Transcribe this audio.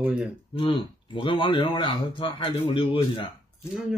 过去。嗯，我跟王玲，我俩他还领我溜达去呢。那。